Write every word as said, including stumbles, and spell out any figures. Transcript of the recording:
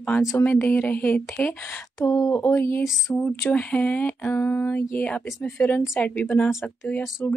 पाँच सौ में दे रहे थे। तो और ये सूट जो हैं, ये आप इसमें फिरन सेट भी बना सकते हो या सूट।